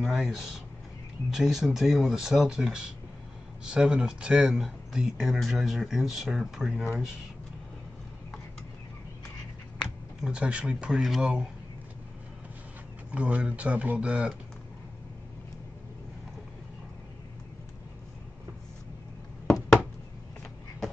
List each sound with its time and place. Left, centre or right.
0.0 s speech: centre
10.2 s speech: centre
13.1 s speech: centre